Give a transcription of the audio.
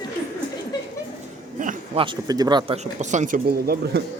Важко підібрати так, щоб по сонцю було добре.